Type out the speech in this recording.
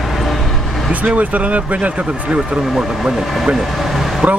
И с левой стороны обгонять, как это с левой стороны можно обгонять? Обгонять. Правой.